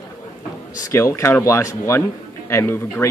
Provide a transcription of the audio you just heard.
Skill, Counterblast 1, and move a grade